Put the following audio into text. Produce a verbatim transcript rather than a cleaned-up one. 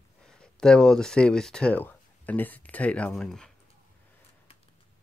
They're all the series two, and this is the takedown ring.